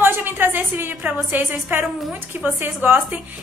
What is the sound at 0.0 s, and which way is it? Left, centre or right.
A woman's voice, right.